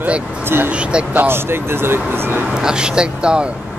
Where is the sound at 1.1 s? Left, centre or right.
Right.